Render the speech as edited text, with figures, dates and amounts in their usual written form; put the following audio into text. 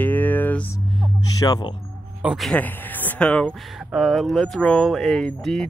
Is shovel. Okay, so let's roll a D.